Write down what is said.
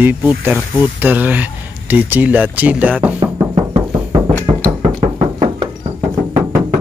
Diputer-puter, dijilat-jilat.